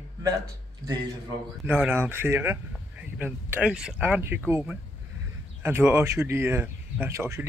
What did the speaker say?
Met deze vlog. Nou dames en heren, ik ben thuis aangekomen. En zoals jullie